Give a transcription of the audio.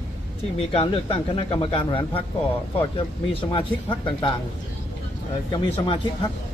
ที่มีการเลือกตั้งคณะกรรมการบริหารพรรคก็จะมีสมาชิกพรรคต่างๆจะมีสมาชิกพรรค